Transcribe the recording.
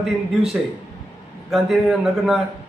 દિવસે ગાંધીનગરના.